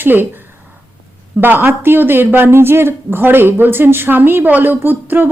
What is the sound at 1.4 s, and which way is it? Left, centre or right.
A woman's voice, right.